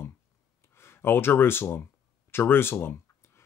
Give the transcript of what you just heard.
O Jerusalem, Jerusalem,